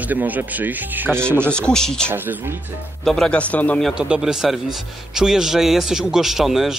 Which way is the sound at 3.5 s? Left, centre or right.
Centre.